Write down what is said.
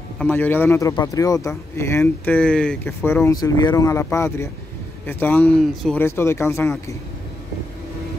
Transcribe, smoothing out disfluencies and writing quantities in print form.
La mayoría de nuestros patriotas y gente que sirvieron a la patria, sus restos descansan aquí.